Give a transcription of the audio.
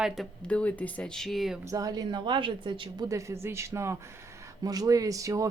Давайте дивитися, чи взагалі наважиться, чи буде фізично можливість його.